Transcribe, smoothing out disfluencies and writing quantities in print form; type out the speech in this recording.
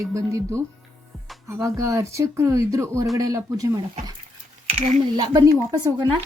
ಬಂದಿದ್ದು. ಆವಾಗ ಅರ್ಚಕರು ಇದ್ದರು ಹೊರಗಡೆ ಎಲ್ಲ ಪೂಜೆ ಮಾಡೋಕ್ಕೆ. ಇಲ್ಲ, ಬನ್ನಿ ವಾಪಸ್ ಹೋಗೋಣ.